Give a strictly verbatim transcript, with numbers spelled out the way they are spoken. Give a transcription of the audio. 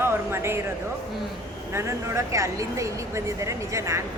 ಅವ್ರ ಮನೆ ಇರೋದು. ನನ್ನನ್ನು ನೋಡೋಕೆ ಅಲ್ಲಿಂದ ಇಲ್ಲಿಗೆ ಬಂದಿದ್ದಾರೆ. ನಿಜ ನಾನು.